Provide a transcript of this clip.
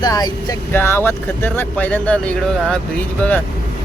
आईच्या गावात खतरनाक पहिल्यांदा आलो इकडे बघा, हा ब्रिज बघा.